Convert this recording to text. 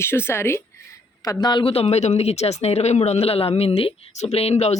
Tissue sari 1499కి ఇచ్చేస్తున్నా. 2300 అలా అమ్మింది. So plain blouse.